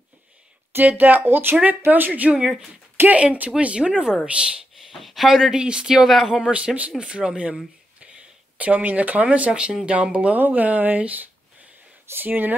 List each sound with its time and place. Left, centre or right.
0.8 s speech: right
1.9 s speech: right
2.3 s speech: centre
3.1 s speech: right
4.9 s speech: centre
6.5 s speech: right
8.5 s speech: right
9.5 s speech: centre; by 12.5 s right